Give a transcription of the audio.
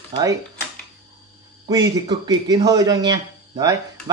Đấy. Quy thì cực kỳ kín hơi cho anh em. Đấy.